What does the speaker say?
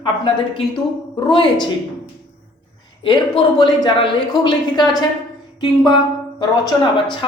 আপনাদের কিন্তু রয়েছে। এরপর বলি, যারা লেখক লেখিকা আছেন কিংবা রচনা বা